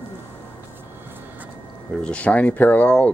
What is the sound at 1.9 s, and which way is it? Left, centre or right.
Speech, centre.